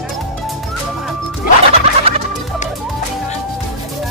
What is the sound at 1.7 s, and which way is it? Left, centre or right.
Music, centre.